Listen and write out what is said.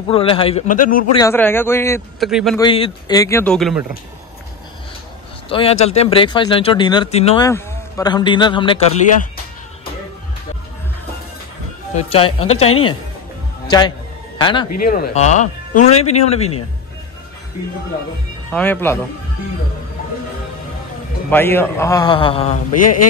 नूरपुर वाले हाईवे, मतलब नूरपुर यहाँ से रहेगा कोई तकरीबन कोई 1 या 2 किलोमीटर। तो यहाँ चलते हैं, ब्रेकफास्ट, लंच और डिनर तीनों हैं, पर हम डिनर हमने कर लिया। तो चाय अंकल, चाय नहीं है? चाय है ना? पीनी है उन्होंने? हाँ उन्होंने भी नहीं, हमने पीनी है। हाँ ये पिला दो भाई। हाँ हाँ हाँ हाँ भैया।